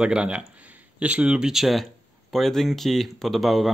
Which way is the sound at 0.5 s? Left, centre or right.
Right.